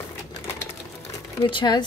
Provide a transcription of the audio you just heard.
which has